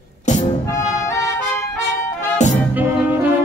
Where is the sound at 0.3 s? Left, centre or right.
Left.